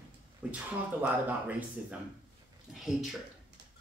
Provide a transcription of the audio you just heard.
We talk a lot about racism and hatred.